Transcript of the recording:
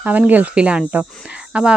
അവൻ ഗൾഫിലാണ് കേട്ടോ. അപ്പോൾ.